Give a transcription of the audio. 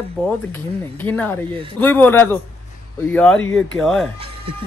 बहुत घिन आ रही है। तू ही बोल रहा है तो यार ये क्या है?